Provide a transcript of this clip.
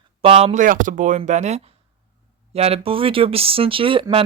Bağımlı yaptı bu oyun beni. Yani bu video bitsin ki mən.